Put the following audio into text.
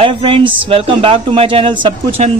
Hi friends, welcome back to my channel सब कुछ।